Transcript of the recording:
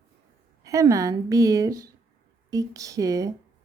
Hemen 1, 2,